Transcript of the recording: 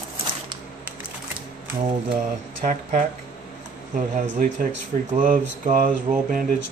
An old TacPack. So it has latex-free gloves, gauze, roll bandage,